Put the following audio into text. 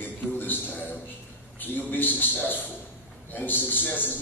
Get through this time so you'll be successful. And success is